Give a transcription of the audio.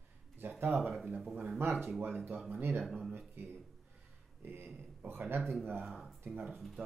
Ya estaba para que la pongan en marcha, igual de todas maneras, no es que ojalá tenga resultados.